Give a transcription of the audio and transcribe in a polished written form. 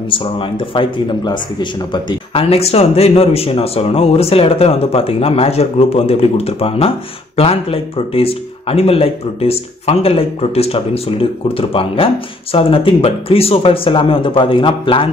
சொல்லலாம் இந்த 5 கிங்டம் கிளாசிஃபிகேஷனை பற்றி. அண்ட் நெக்ஸ்ட் வந்து இன்னொரு விஷயம் நான் சொல்லணும். ஒரு சில இடத்துல வந்து பார்த்தீங்கன்னா மேஜர் குரூப் வந்து எப்படி கொடுத்துருப்பாங்கன்னா plant like protist, animal like protist, fungal like protist அப்படின்னு சொல்லிட்டு கொடுத்துருப்பாங்க. ஸோ அது நத்திங் பட் கிரீசோஃபைட்ஸ் எல்லாமே வந்து பார்த்தீங்கன்னா பிளான்ட்